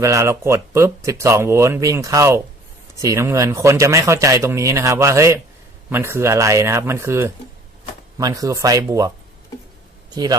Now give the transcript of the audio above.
เวลาเรากดปุ๊บ 12 โวลต์วิ่งเข้า สีน้ำเงิน คนจะไม่เข้าใจตรงนี้นะครับ ว่าเฮ้ยมันคืออะไรนะครับ มันคือไฟบวก ที่เรา